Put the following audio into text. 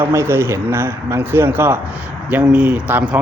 ไม่เคยเห็นนะ บางเครื่องก็ยังมีตามท้อง